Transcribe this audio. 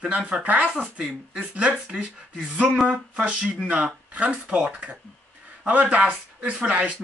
Denn ein Verkehrssystem ist letztlich die Summe verschiedener Transportketten. Aber das ist vielleicht